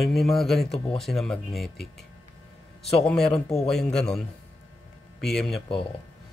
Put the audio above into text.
May mga ganito po kasi na magnetic. So kung meron po kayong ganun, PM niyo po ako.